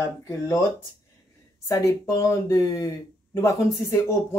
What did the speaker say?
Ke lòt. Sa depan de, nou pa konn si se o pwen.